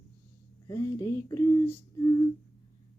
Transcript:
Hare Krishna.